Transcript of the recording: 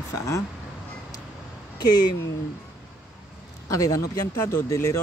Fa che avevano piantato delle